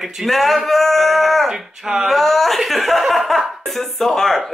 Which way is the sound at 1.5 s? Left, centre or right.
Centre.